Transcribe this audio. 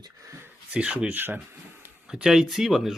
Ці швидше. Хоча і ці вони ж.